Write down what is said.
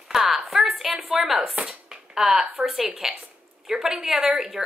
First and foremost, first aid kit. If you're putting together your